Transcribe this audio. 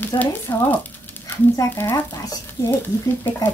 조절해서 감자가 맛있게 익을 때까지.